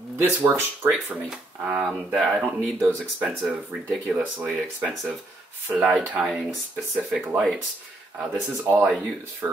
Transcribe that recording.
This works great for me. That I don't need those expensive, ridiculously expensive fly tying specific lights. This is all I use for.